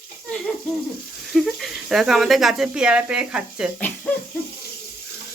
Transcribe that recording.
দেখো আমাদের গাছে পেয়ারা পেয়ে খাচ্ছে।